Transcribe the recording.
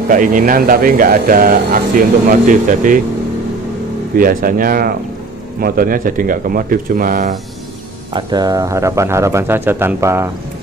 Keinginan tapi nggak ada aksi untuk modif, jadi biasanya motornya jadi nggak kemodif, cuma ada harapan-harapan saja tanpa